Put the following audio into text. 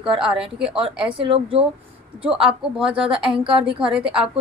कर आ रहे हैं, ठीक है। और ऐसे लोग जो आपको बहुत ज़्यादा अहंकार दिखा रहे थे, आपको।